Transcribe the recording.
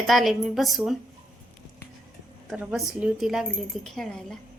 आले मी बसून, तर बसली होती, लागली होती खेळायला.